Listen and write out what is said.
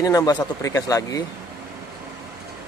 Ini nambah satu precast lagi.